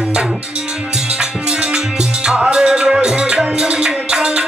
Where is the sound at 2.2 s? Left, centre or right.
Centre.